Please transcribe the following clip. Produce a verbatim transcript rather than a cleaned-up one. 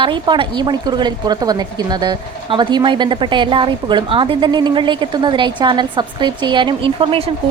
അറിയിപ്പാണ് ഈ മണിക്കൂറുകളിൽ പുറത്തു വന്നിരിക്കുന്നത്. അവധിയുമായി ബന്ധപ്പെട്ട എല്ലാ അറിയിപ്പുകളും ആദ്യം തന്നെ നിങ്ങളിലേക്ക് എത്തുന്നതിനായി ചാനൽ സബ്സ്ക്രൈബ് ചെയ്യാനും ഇൻഫർമേഷൻ.